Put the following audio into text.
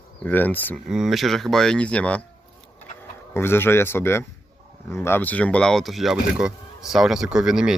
Więc myślę, że chyba jej nic nie ma. Bo widzę, że je sobie. Aby coś ją bolało, to siedziałaby tylko cały czas tylko w jednym miejscu.